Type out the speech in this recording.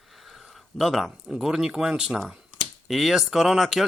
Dobra, Górnik Łęczna. I jest Korona Kielce.